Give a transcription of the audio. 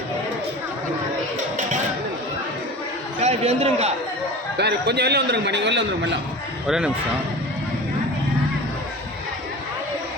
இப்படி வந்துருங்கக்கா. சார், கொஞ்சம் வெளில வந்துருங்கம்மா. நீங்கள் வெளில வந்துருங்க வெளில. ஒரே நிமிஷம்.